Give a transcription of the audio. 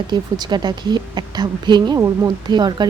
ফুচকাটাকে একটা ভেঙে ওর মধ্যে তরকারি।